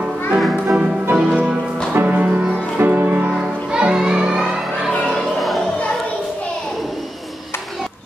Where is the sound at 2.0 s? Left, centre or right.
Right.